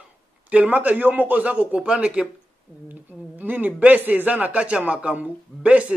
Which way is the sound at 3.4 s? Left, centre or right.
Right.